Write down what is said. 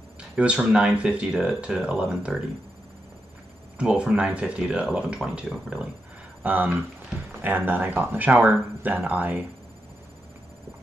It was from 9:50 to 11:30. Well, from 9:50 to 11:22, really. And then I got in the shower. Then I